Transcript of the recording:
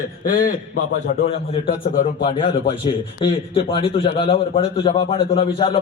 ए बापाच्या डोळ्यामध्ये टच करून पाणी आलं पाहिजे. ए ते पाणी तुझ्या गालावर पडत. तुझ्या बापाने तुला विचारलं.